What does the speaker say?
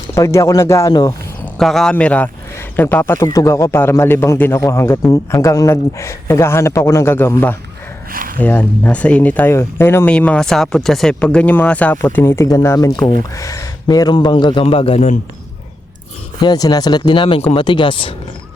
Pag di ako nag-ano, kakamera, nagpapatugtog ako para malibang din ako hanggang naghahanap ako ng gagamba. Ayan, nasa init tayo. Ayun, oh, may mga sapot kasi pag ganyan mga sapot, tinitignan namin kung meron bang gagamba, ganun. Yan, sinasalat din namin kung matigas.